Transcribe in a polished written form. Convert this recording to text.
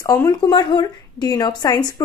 Amal Kumar Hore, Dean of Science.